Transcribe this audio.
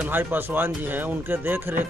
कन्हई पासवान जी हैं, उनके देख रेख।